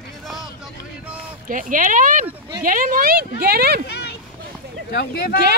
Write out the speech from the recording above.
Get him! Get him, Link! Get him! Don't give up.